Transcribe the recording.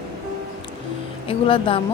এগুলোর দামও।